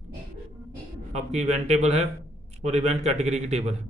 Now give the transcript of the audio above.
आपकी event table है और इवेंट कैटेगरी की टेबल है।